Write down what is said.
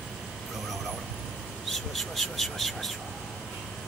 ほらほらほらほら。シュワシュワシュワシュワシュワシュワ。